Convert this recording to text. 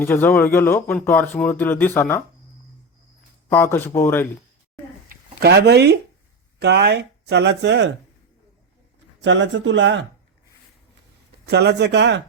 तिच्या जवळ गेलो पण टॉर्चमुळे तिला दिसाना. पा कशी पाहू राहिली. काय बाई, काय चलाच चलाच तुला चलाच का?